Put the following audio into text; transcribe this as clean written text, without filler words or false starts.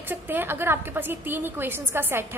देख सकते हैं अगर आपके पास ये तीन इक्वेशंस का सेट है।